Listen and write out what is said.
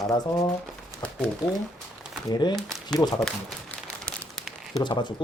말아서 갖고 오고 얘를 뒤로 잡아줍니다. 뒤로 잡아주고.